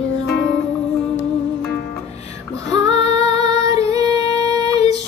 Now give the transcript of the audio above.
Alone. My heart is.